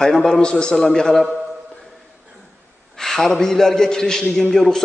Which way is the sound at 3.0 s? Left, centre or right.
Centre.